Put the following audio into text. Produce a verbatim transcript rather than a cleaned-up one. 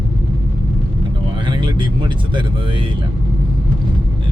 കണ്ടോ, വാഹനങ്ങൾ ഡിം അടിച്ച് തരുന്നതേ ഇല്ല.